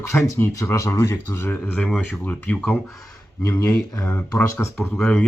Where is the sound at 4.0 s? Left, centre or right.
Left.